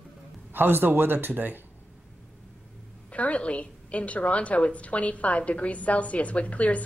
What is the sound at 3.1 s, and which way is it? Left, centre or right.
A woman's voice, left.